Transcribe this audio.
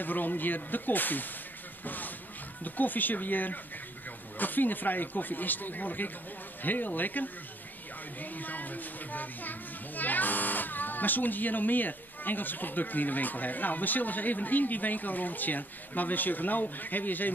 Werom hjir de kofje. De kofje sjogge we hjir. Kafeïnefrije kofje is tegenwoordig ek hiel lekker. Mar soene se hjir noch mear Engelse produkten yn de winkel hawwe? Nou, we sille se even yn dy winkel rûnsjen. Mar we sjogge no, hawwe we eens even.